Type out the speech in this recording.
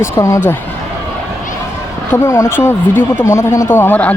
করানো যায়। তবে অনেক সময় ভিডিও করতে মনে থাকে না, তো আমার।